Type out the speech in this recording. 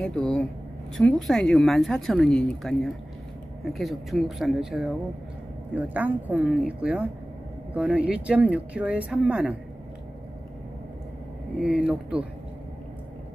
해도 중국산이 지금 14,000원이니까요. 계속 중국산도 저하고 요 땅콩 있고요. 이거는 1.6kg에 3만원. 이 녹두.